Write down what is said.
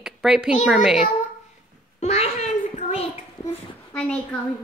Bright pink mermaid. My hands go like this when they go.